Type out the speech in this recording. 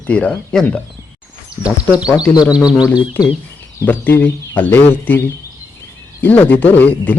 ಎಂದ. ಡಾಕ್ಟರ್ ಪಾಟೀಲರನ್ನು ನೋಡಲಿಕ್ಕೆ ಬರ್ತೀವಿ, ಅಲ್ಲೇ ಇರ್ತೀವಿ. ಇಲ್ಲದಿದ್ದರೆ ದಿನ.